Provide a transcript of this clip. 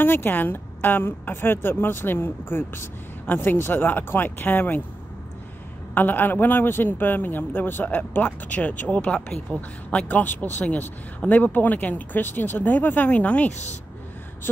And again, I've heard that Muslim groups and things like that are quite caring. And when I was in Birmingham, there was a black church, all black people, like gospel singers, and they were born again Christians, and they were very nice. So